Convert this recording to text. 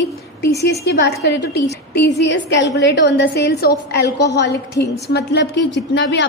TCS की बात करें तो TCS calculate on the sales of alcoholic things, मतलब कि जितना भी।